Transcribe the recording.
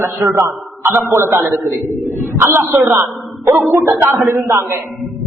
சொல்றான், அதை போலத்தான் இருக்குது. அல்லாஹ் சொல்றான், ஒரு கூட்டத்தார்கள் இருந்தாங்க.